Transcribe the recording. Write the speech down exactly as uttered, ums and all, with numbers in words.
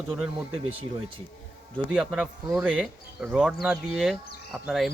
জোনের মধ্যে বেশি রয়েছে। যদি আপনারা ফ্লোরে রড না দিয়ে আপনারা।